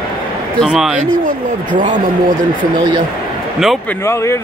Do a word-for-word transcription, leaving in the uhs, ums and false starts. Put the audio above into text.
Does Come on. anyone love drama more than familiar? Nope, and well, here's